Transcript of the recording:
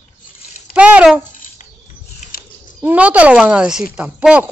Pero no te lo van a decir tampoco.